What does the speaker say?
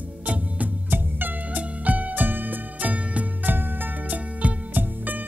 (no speech)